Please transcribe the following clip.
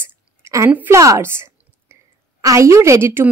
and flowers. Are you ready to